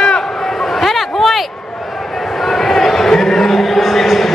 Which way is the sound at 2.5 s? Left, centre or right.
Centre.